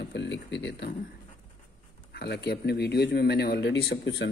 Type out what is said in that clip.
पर लिख भी देता हूँ, हालांकि अपने वीडियोज में मैंने ऑलरेडी सब कुछ।